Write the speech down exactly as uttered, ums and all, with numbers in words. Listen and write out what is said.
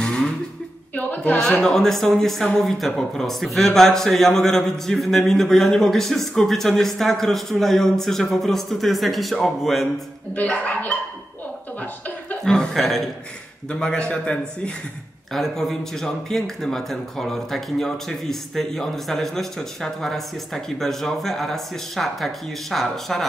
Jo, tak. Boże, no one są niesamowite po prostu. Wybacz, ja mogę robić dziwne miny, bo ja nie mogę się skupić. On jest tak rozczulający, że po prostu to jest jakiś obłęd. By nie... O, to wasz. Okej. Domaga się atencji. Ale powiem ci, że on piękny ma ten kolor, taki nieoczywisty i on w zależności od światła raz jest taki beżowy, a raz jest sza- taki szar, szarawy.